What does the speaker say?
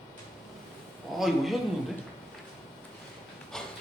아, 이거 해야 되는데?